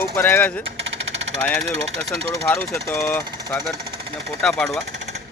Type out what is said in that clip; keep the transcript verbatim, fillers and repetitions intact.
ઉપર આવ્યા છે, તો અહીંયા જે લોકેશન થોડુંક સારું છે, તો સાગરને ફોટા પાડવા.